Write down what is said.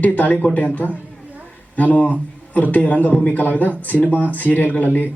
ತಾಳಿಕೋಟೆ ಅಂತ. ನಾನು ವೃತ್ತಿ ರಂಗಭೂಮಿ ಕಲಾವಿದ, ಸಿನಿಮಾ ಸೀರಿಯಲ್ಗಳಲ್ಲಿ.